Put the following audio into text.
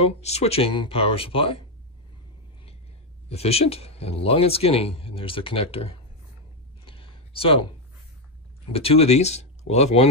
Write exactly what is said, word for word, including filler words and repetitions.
Switching power supply. Efficient and long and skinny, and there's the connector. So, the two of these, we'll have one.